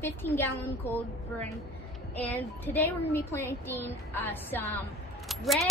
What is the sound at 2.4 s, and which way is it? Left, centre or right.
A woman's voice, centre.